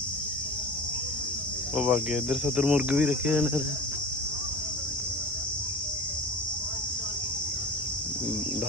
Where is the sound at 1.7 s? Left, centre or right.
Centre.